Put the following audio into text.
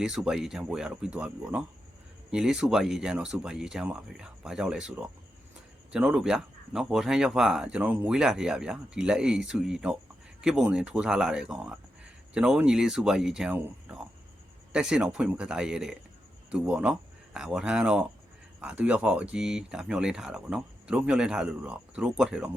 လေးစူပါရေချမ်းပွဲရတော့ပြီးသွားပြီပေါ့နော်ညီလေးစူပါရေချမ်းတော့စူပါရေချမ်းပါပဲဗျာ။ဘာကြောင့်လဲဆိုတော့ကျွန်တော်တို့ဗျာနော်ဘောထမ်းရောက်ဖကျွန်တော်တို့မွေးလာထရဗျာဒီလက်အိတ်စုကြီးတော့ကစ်ပုံစံထိုးစားလာတဲ့ကောင်ကကျွန်တော်တို့ညီလေးစူပါရေချမ်းကိုတော့တက်စစ်တော့ဖွင့်မကစားရဲတဲ့သူပေါ့နော်။ဝထမ်းကတော့သူရောက်ဖကိုအကြီးဒါမျှော်လင့်ထားတာပေါ့နော်သူတို့မျှော်လင့်ထားလို့တော့သူတို့ကွက်ထဲတော့။